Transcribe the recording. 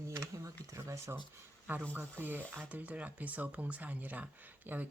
회막에 들어가서 아론과 그의 아들들 앞에서 봉사하니라.